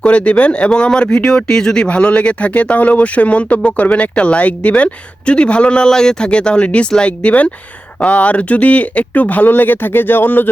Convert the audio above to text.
করে দিবেন এবং আমার ভিডিওটি যদি ভালো লেগে থাকে তাহলে অবশ্যই মন্তব্য করবেন, একটা লাইক দিবেন। যদি ভালো না লাগে থাকে তাহলে ডিসলাইক দিবেন। আর যদি একটু ভালো লেগে থাকে যে অন্য।